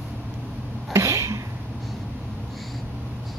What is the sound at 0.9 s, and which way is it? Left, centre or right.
Sneeze, right.